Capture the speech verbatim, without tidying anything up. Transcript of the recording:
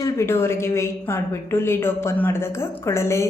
ಬಿಡೋವರೆಗೆ weight ಮಾಡಿಬಿಟ್ಟು lid open ಮಾಡಿದಾಗ ಕೊಳಲೆ.